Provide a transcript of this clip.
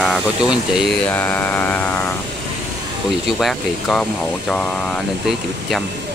Cô chú anh chị, cô dì chú bác thì có ủng hộ cho anh Linh Tý chị Bích Trâm.